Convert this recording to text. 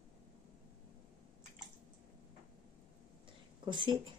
Così.